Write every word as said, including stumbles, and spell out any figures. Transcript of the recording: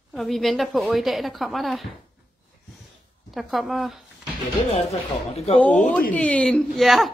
Og vi venter på, at i dag der kommer der... Der kommer... Ja, hvem er det, der kommer? Det gør Odin. Odin. Ja.